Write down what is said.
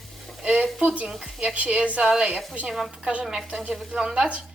Pudding, jak się je zaleje. Później Wam pokażemy, jak to będzie wyglądać.